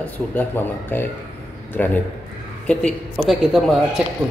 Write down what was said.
Sudah memakai granit. Oke, kita mau cek.